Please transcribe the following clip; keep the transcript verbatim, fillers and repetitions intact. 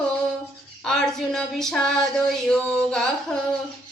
অর্জুন বিষাদ যোগঃ।